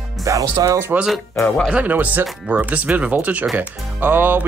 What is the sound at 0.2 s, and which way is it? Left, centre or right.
Speech, right.